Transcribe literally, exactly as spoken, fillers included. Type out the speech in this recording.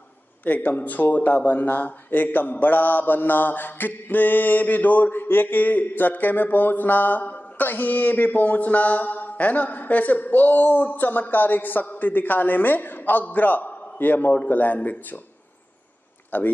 एकदम छोटा बनना, एकदम बड़ा बनना, कितने भी दूर एक ही झटके में पहुंचना, कहीं भी पहुंचना, है ना, ऐसे बहुत चमत्कारिक शक्ति दिखाने में अग्र ये मौद्गल्यायन भिक्षु। अभी।